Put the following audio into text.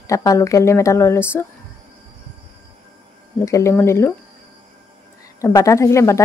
তাৰপৰা লোকেল ডিম এটা লৈ লৈছোঁ, লোকেল ডিমো দিলোঁ। বাটাৰ থাকিলে বাটাৰ।